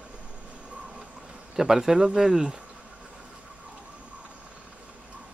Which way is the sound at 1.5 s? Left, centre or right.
Centre.